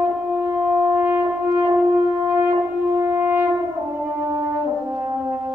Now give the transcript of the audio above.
(no speech)